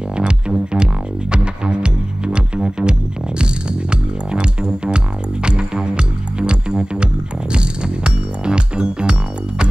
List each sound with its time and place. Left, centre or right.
0.1 s music: right